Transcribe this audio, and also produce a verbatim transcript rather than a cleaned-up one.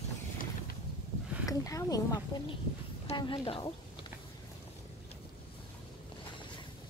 Cưng tháo miệng mọc lên đi, khoan hơi đổ.